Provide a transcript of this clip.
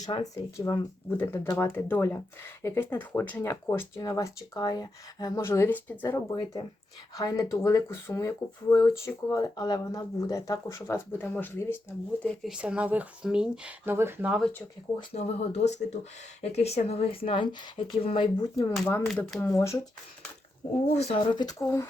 Шанси, які вам буде надавати доля. Якесь надходження коштів на вас чекає, можливість підзаробити. Хай не ту велику суму, яку б ви очікували, але вона буде. Також у вас буде можливість набути якихось нових вмінь, нових навичок, якогось нового досвіду, якихось нових знань, які в майбутньому вам допоможуть у заробітку.